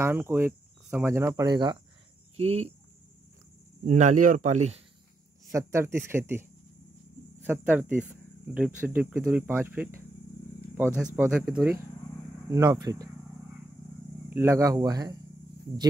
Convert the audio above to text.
किसान को एक समझना पड़ेगा कि नाली और पाली 70-30 खेती, 70-30, ड्रिप से ड्रिप की दूरी 5 फीट, पौधे से पौधे की दूरी 9 फीट लगा हुआ है।